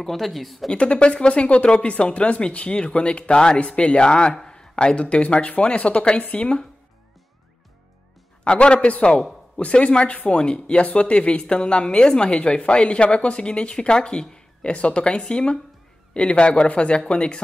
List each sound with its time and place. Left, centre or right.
0.0 s speech: centre
0.7 s speech: left
8.5 s a man's voice: left
14.6 s speech: left